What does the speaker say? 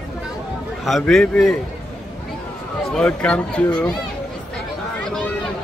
Habibi, welcome to.